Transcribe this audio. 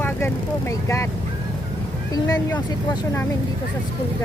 Tawagan ko, my God. Tingnan nyo ang sitwasyon namin dito sa school.